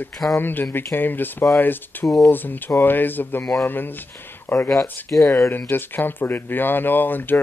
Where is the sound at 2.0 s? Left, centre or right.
Centre.